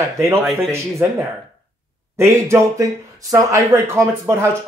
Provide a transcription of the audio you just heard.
They don't think she's in there. They don't think... So I read comments about how,